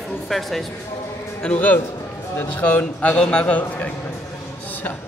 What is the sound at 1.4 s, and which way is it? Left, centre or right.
Speech, left.